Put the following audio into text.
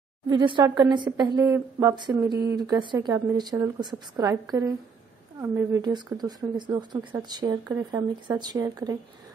Video start करने से पहले आपसे मेरी रिक्वेस्ट है कि आप मेरे चैनल को सब्सक्राइब करें और मेरे वीडियोस को दूसरों के दोस्तों के साथ शेयर करें, फैमिली के साथ शेयर करें।